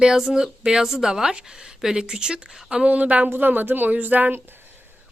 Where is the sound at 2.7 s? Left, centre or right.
Right.